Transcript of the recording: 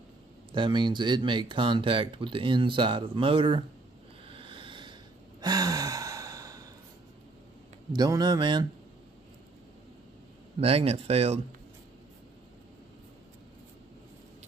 That means it made contact with the inside of the motor. Don't know, man. Magnet failed.